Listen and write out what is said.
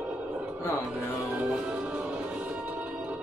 Oh no.